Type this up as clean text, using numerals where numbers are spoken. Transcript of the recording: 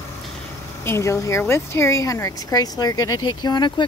Angel here with Terry Henricks Chrysler, going to take you on a quick